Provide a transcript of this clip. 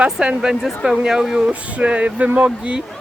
Basen będzie spełniał już wymogi.